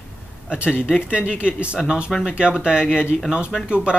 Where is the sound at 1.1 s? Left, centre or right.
Right.